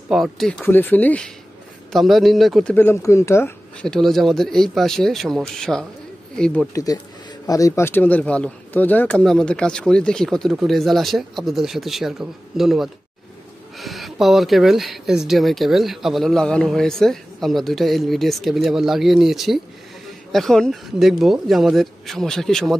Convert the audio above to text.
পাওয়ারটি খুলে ফেলি। তো আমরা নির্ণয় করতে পেলাম কোনটা, সেটা হলো যে আমাদের এই পাশে সমস্যা এই বোর্ডটিতে, আর এই পাশটি আমাদের ভালো। তো যাই হোক, আমরা আমাদের কাজ করি, দেখি কতটুকু রেজাল্ট আসে, আপনাদের সাথে শেয়ার করবো। ধন্যবাদ। পাওয়ার কেবল, HDMI কেবল আবারও লাগানো হয়েছে। আমরা দুইটা LVDS কেবল আবার লাগিয়ে নিয়েছি। এখন দেখব যে আমাদের সমস্যা কি সমাধান।